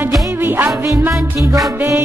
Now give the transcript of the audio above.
Day we have in Montego Bay.